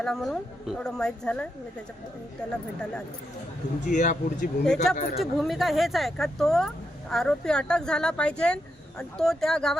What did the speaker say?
म्हणून थोडं माहीत झालं, मी त्यांना भेटायला आले. तुमची या पुढची भूमिका काय? त्याच्या पुढची भूमिका हेच आहे का तो आरोपी अटक झाला पाहिजे आणि तो त्या गावात.